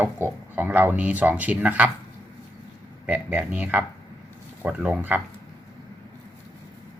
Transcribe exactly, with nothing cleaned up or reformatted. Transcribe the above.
โกะของเรานี้สองชิ้นนะครับ แปะแบบนี้ครับ กดลงครับ